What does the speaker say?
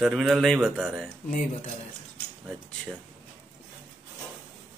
Terminal नहीं बता रहा है? नहीं बता रहा है सर। अच्छा।